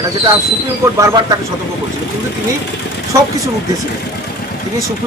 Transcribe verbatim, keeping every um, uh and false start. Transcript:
যেটা supreme court বারবার তাকে সতর্ক করছিল, কিন্তু তিনি সব কিছুর ঊর্ধ্বে ছিলেন। তিনি সুপ্রিম।